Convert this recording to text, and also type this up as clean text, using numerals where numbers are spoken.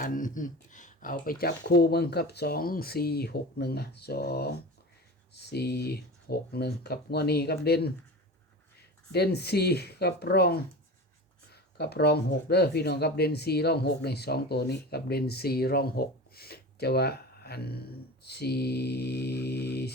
นเอาไปจับคู่มึงครับ2461อ่ะ2461ครับงวดนี้ครับเด่น เด่นสี่กับรอง 6เด้อพี่น้องครับเด่นสี่รองหกในสองตัวนี้กับเด่นสี่รองหก จะว่าอันสี่